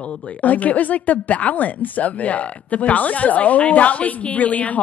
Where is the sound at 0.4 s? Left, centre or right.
Left.